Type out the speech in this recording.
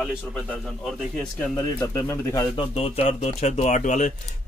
40 रुपए दर्जन। और देखिए इसके अंदर ये डब्बे में भी दिखा देता हूँ, 2 4 2 6 2 8 वाले।